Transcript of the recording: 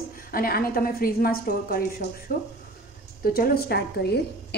અને આને તમે ફ્રીઝમાં સ્ટોર કરી શકશો. તો ચલો સ્ટાર્ટ કરીએ.